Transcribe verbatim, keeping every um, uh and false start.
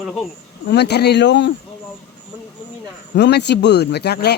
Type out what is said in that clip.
มันทันได้ลง เพราะว่ามันมันมีหนา เฮ้ยมันสิบืนมาจักแหละ